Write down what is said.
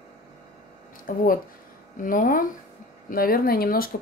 Вот. Но, наверное, немножко